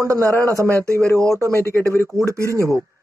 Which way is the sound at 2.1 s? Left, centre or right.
Right.